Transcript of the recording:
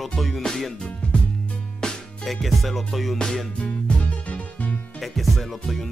Lo estoy hundiendo. Es que se lo estoy hundiendo. Es que se lo estoy hundiendo.